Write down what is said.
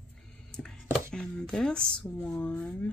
And this one.